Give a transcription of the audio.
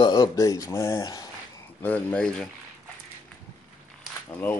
Updates, man. Nothing major. I know.